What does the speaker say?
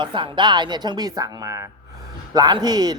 สั่งได้เนี่ยช่างบี้สั่งมา ร้านที่